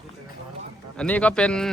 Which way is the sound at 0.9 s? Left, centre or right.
Centre.